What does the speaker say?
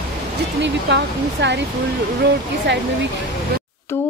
जितनी भी पार्किंग सारी फुल, रोड की साइड में भी। तो।